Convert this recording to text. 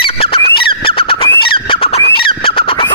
(no speech)